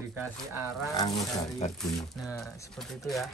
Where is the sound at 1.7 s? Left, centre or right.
Centre.